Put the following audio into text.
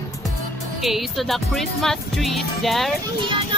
Okay, so the Christmas tree is there.